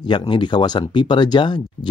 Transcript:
Yakni di kawasan Pipareja,